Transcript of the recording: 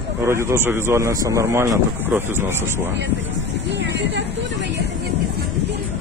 Вроде тоже визуально все нормально, только кровь из носа шла.